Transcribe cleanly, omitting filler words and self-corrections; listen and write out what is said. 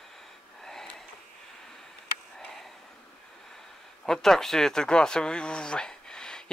Вот так все этот глаз.